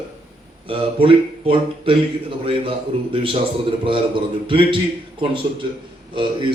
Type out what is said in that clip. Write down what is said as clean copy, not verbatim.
Paul ടെല്ലി എന്ന് പറയുന്ന ഒരു ദൈവശാസ്ത്രത്തിന് പ്രകാരം പറഞ്ഞു, Trinity concept.